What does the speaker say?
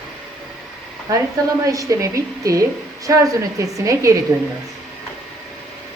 Haritalama işlemi bitti. Şarj ünitesine geri dönüyor.